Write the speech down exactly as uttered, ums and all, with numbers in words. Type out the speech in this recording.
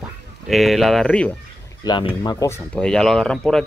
Eh, la de arriba, la misma cosa. Entonces ya lo agarran por aquí.